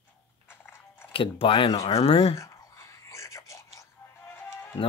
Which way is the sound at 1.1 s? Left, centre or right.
Left.